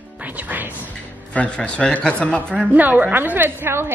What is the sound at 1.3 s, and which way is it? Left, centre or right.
Speech, centre.